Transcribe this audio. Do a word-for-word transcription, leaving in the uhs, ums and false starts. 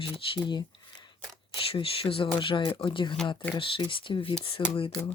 Чи є щось, що заважає одігнати рашистів від Селидова?